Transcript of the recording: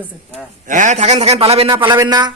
হ্যাঁ, থাকেন থাকেন, পালাবেন না, পালাবেন না।